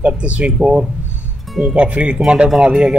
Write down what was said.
31वीं core का field commander बना दिया गया।